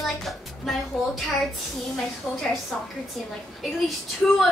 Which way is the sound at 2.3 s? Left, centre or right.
Centre.